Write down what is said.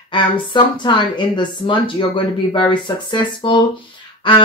Sometime in this month, you're going to be very successful.